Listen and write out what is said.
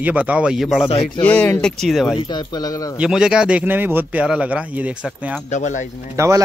ये बताओ भाई, ये बड़ा ये एंटिक चीज़ है भाई, टाइप का लग रहा है ये मुझे क्या देखने में बहुत प्यारा लग रहा है। ये देख सकते हैं आप, डबल आइज में, डबल।